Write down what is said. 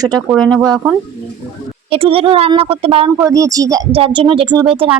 সেটা করে নেবো এখন। জেঠুদেরও রান্না করতে বারণ করে দিয়েছি, যার জন্য জেঠুর বাড়িতে।